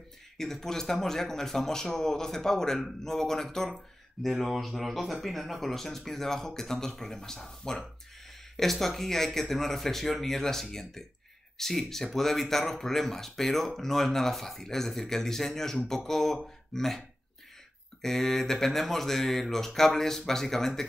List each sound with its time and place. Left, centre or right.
0.4 s speech: centre
3.7 s speech: centre
18.0 s speech: centre